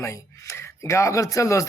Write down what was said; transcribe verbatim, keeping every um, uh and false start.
नाही. गावाकडे चल दोस्त.